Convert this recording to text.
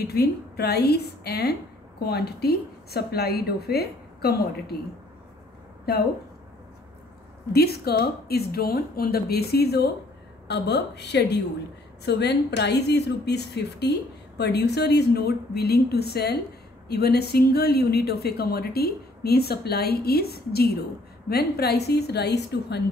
Between price and quantity supplied of a commodity. Now, this curve is drawn on the basis of above schedule. So when price is rupees 50, producer is not willing to sell even a single unit of a commodity, means supply is 0. When prices rise to 100,